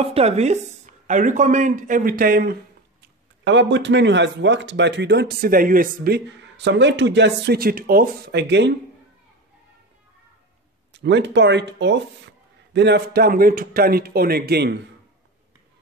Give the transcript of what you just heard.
After this, I recommend every time our boot menu has worked, but we don't see the USB. So I'm going to just switch it off again. I'm going to power it off. Then after, I'm going to turn it on again.